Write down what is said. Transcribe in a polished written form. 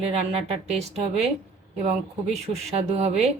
রান্নাটা টেস্ট হবে এবং খুবই সুস্বাদু হবে।